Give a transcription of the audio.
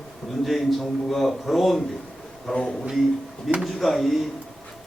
문재인 정부가 걸어온 길, 바로 우리 민주당이.